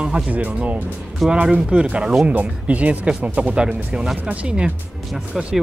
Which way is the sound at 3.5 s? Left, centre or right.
Centre.